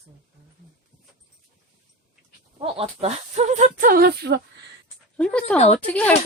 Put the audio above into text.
어, 왔다. 솜사탕 왔어. 솜사탕 어떻게 알고?